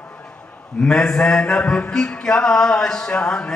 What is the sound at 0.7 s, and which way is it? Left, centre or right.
Mantra, centre.